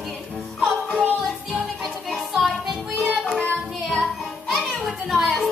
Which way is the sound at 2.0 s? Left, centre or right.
Centre.